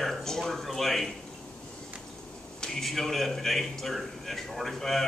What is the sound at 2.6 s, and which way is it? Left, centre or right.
A man's voice, centre.